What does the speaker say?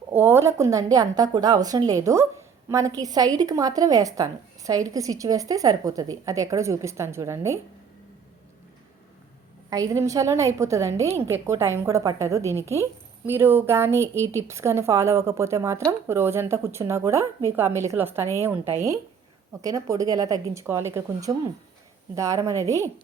Overlock ఉందండి, అంతా కూడా అవసరం లేదు. మనకి సైడ్కి మాత్రం వేస్తాను. సైడ్కి స్టిచ్ వేస్తే సరిపోతుంది. అది ఎక్కడో చూపిస్తాను చూడండి. 5 నిమిషాల్లోనే అయిపోతుందండి, ఇంకెక్కువ టైం కూడా పట్టదు దీనికి. మీరు కానీ ఈ టిప్స్ కానీ ఫాలో అవ్వకపోతే మాత్రం రోజంతా కూర్చున్నా కూడా మీకు ఆ మెలికలు వస్తూనే ఉంటాయి. ఓకేనా? పొడుగు ఎలా తగ్గించుకోవాలి, ఇక్కడ కొంచెం దారం అనేది.